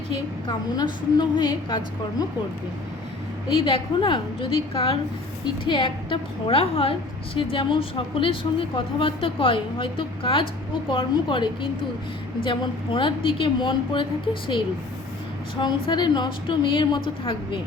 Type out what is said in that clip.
কামনা শূন্য হয়ে কাজকর্ম করবে। এই দেখো না, যদি কার পিঠে একটা ফোঁড়া হয়, সে যেমন সকলের সঙ্গে কথাবার্তা কয়, হয়তো কাজ ও কর্ম করে, কিন্তু যেমন ফোঁড়ার দিকে মন পড়ে থাকে সেইরূপ সংসারে নষ্ট মেয়ের মতো থাকবে।